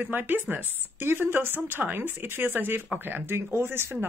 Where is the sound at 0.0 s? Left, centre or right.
Right.